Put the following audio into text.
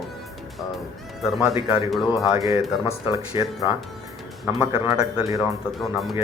ಧರ್ಮಾಧಿಕಾರಿಗಳು ಹಾಗೆ ಧರ್ಮಸ್ಥಳ ಕ್ಷೇತ್ರ ನಮ್ಮ ಕರ್ನಾಟಕದಲ್ಲಿರೋವಂಥದ್ದು ನಮಗೆ.